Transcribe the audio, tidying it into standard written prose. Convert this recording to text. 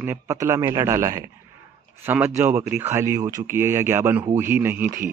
ने पतला मेला डाला है, समझ जाओ बकरी खाली हो चुकी है या गाभन हो ही नहीं थी।